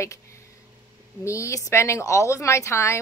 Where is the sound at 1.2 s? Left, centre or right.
Left.